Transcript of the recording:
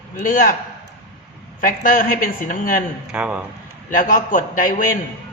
เลือก Factor ให้เป็นสีน้ำเงิน ครับผม แล้วก็กด Driven.